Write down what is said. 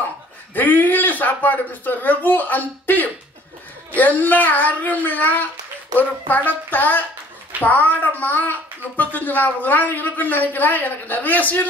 Daily சாப்பாடு mister Raghu and team. என்ன அருமையா ஒரு படத்தை பாடமா 35-40 நாள் இருக்குன்னு நினைக்கிறேன். எனக்கு நிறைய சீன்.